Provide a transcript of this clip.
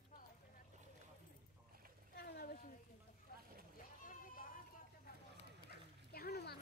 এখন বেশি। এখনো।